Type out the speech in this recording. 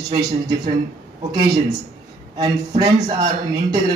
Situations, different occasions, and friends are an integral.